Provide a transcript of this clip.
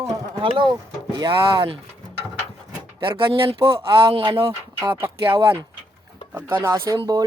Hello. Yan. Pero ganyan po ang ano, pakyawan. Pagka na-assemble.